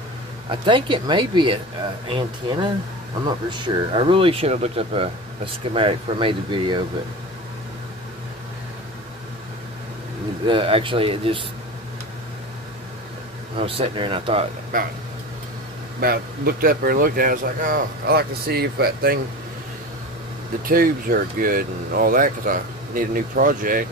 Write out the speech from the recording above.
I think it may be an antenna. I'm not for sure. I really should have looked up a schematic before I made the video, but actually it just, I was sitting there and I thought about looked up there and looked at it. I was like, oh, I like to see if that thing, the tubes are good and all that, because I need a new project.